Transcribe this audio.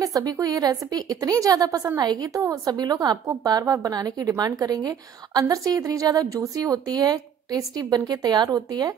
सभी को ये रेसिपी इतनी ज़्यादा पसंद आएगी तो सभी लोग आपको बार बार बनाने की डिमांड करेंगे। अंदर से इतनी ज़्यादा जूसी होती है, टेस्टी बनके तैयार होती है।